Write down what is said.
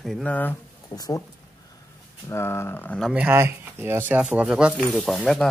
Đến của phút là 52. Thì xe phù hợp cho các bác đi từ khoảng mét.